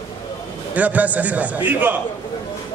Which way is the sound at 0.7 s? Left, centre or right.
Right.